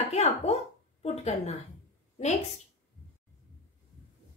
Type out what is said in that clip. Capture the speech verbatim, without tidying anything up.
आके आपको पुट करना है। नेक्स्ट।